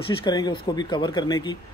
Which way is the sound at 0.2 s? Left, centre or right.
Centre.